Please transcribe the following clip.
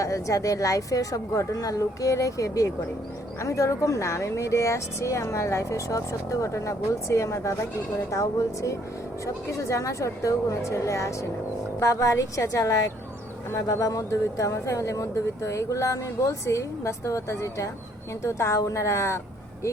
যাদের লাইফের সব ঘটনা লুকিয়ে রেখে বিয়ে করে। আমি তো ওরকম না, আমি মিডিয়ায় আসছি, আমার লাইফের সব সত্য ঘটনা বলছি, আমার বাবা কী করে তাও বলছি, সব কিছু জানা সত্ত্বেও কোনো ছেলে আসে না। বাবা রিক্সা চালায়, আমার বাবা মধ্যবিত্ত, আমার ফ্যামিলি মধ্যবিত্ত, এগুলো আমি বলছি বাস্তবতা যেটা, কিন্তু তা ওনারা।